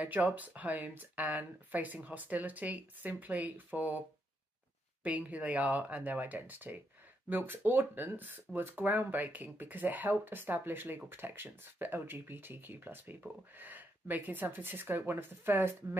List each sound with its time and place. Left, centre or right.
0.0 s speech: right
5.0 s speech: right